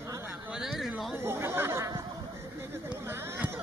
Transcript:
วันนี้ถึงร้อง